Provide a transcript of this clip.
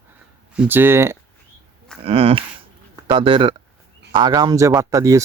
যে তাদের আগাম যে বার্তা দিয়েছে।